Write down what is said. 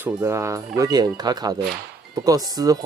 的啊，有点卡卡的，不够丝滑。